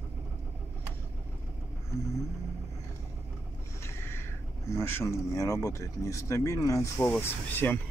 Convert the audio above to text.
Машина у меня работает нестабильно, от слова совсем.